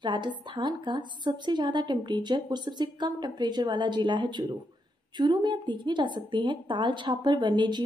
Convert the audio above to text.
राजस्थान का सबसे ज़्यादा टेम्परेचर और सबसे कम टेम्परेचर वाला जिला है चूरू। चूरू में आप देखने जा सकते हैं ताल छापर वन्यजीव।